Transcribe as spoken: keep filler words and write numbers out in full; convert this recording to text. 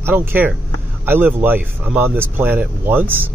I don't care. I live life. I'm on this planet once.